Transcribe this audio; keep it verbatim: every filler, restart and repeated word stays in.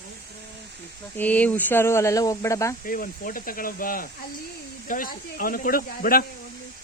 ಏ ಹುಷಾರು, ಅಲ್ಲೆಲ್ಲ ಹೋಗ್ಬೇಡ ಬಾ. ಏ, ಒಂದ್ ಫೋಟೋ ತಗೊಳ್ಳೋ ಬಾ. ಅವನು ಕೊಡು ಬಿಡ.